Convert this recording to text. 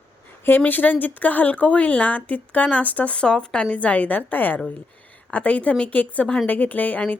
हे मिश्रण जितकं हलकं होईल ना तितका नाश्ता सॉफ्ट आणि जाळीदार तयार होईल. आता इथं मी केकचं भांडं घेतलं आहे आणि